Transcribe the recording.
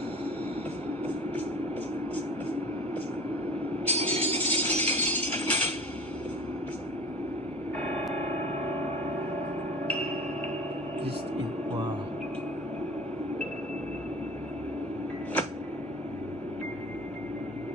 This is wow.